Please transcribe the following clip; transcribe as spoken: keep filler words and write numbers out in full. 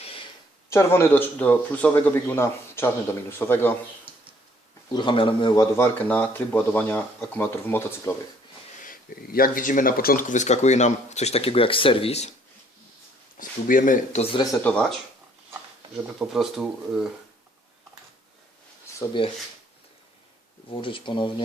Czerwony do, do plusowego bieguna, czarny do minusowego. Uruchamiamy ładowarkę na tryb ładowania akumulatorów motocyklowych. Jak widzimy, na początku wyskakuje nam coś takiego jak serwis. Spróbujemy to zresetować, żeby po prostu y, sobie włożyć ponownie.